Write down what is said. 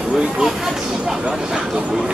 Ui, ui. Đó là bạn.